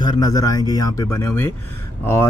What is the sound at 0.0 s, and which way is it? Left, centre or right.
Speech, centre.